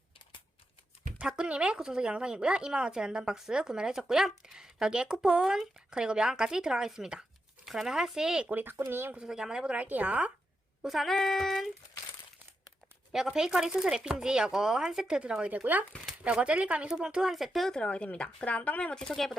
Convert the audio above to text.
다꾸님의 구성소개 영상이고요. 2만원어치 랜덤 박스 구매를 해줬고요. 여기에 쿠폰 그리고 명함까지 들어가 있습니다. 그러면 하나씩 우리 다꾸님 구성소개 한번 해보도록 할게요. 우선은 이거 베이커리 수수 wrapping지 이거 한 세트 들어가게 되고요. 이거 젤리가미 소봉투 한 세트 들어가게 됩니다. 그 다음 떡메모지 소개해보도록.